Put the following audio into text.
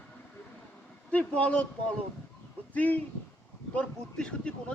তুই বলদ বলদ, বুঝছি? তোর বুদ্ধি শুদ্ধি কোনো।